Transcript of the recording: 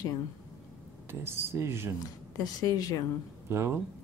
Decision. Decision. Plural?